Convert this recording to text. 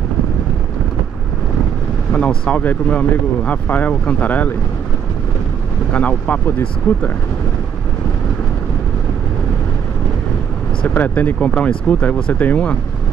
Mandar um salve aí pro meu amigo Rafael Cantarelli, do canal Papo de Scooter. Você pretende comprar um scooter? Aí você tem uma?